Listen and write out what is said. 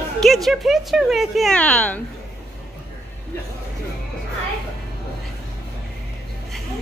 Get your picture with him.